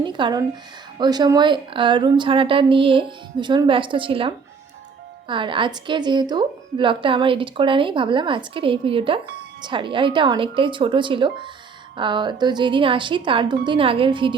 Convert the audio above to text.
কারণ ওই সময় রুম ছাড়াটা নিয়ে ভীষণ ব্যস্ত ছিলাম। আর আজকে যেহেতু ব্লগটা আমার এডিট করা নেই, ভাবলাম আজকের এই ভিডিওটা ছাড়ি। আর এটা অনেকটাই ছোট ছিল, তো যেদিন আসি তার দুদিন আগের ভিডিও।